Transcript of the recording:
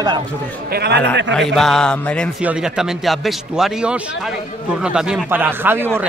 Ahí va Merencio directamente a vestuarios. Turno también para Javi Borrego.